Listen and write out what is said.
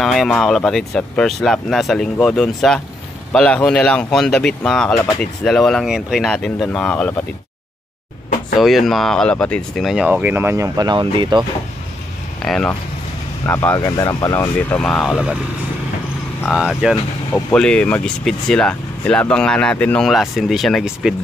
Ngayon mga kalapatids, at first lap na sa linggo doon sa palahon nilang Honda Beat mga kalapatids. Dalawa lang entry natin doon mga kalapatids. So yun mga kalapatids, tingnan nyo, okay naman yung panahon dito. Ayan o, napakaganda ng panahon dito mga kalapatids. At yun, hopefully mag-speed sila. Nilabang nga natin nung last, hindi siya nag-speed.